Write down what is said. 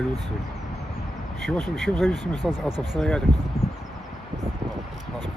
Все в зависимости от обстоятельств.